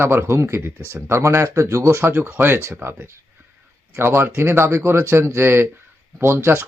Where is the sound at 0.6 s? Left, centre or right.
Right.